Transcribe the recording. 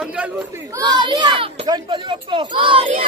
Mangalmurti Ganpati Bappa.